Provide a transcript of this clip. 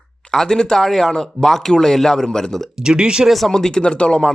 അതിന് താഴെയാണ് ബാക്കിയുള്ള എല്ലാവരും വരുന്നത്. ജുഡീഷ്യറിയെ സംബന്ധിക്കുന്നിടത്തോളമാണ്.